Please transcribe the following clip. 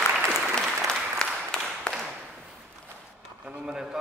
În numele